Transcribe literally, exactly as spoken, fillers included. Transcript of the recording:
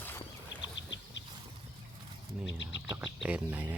นี่นะครับตั๊กแตนไหน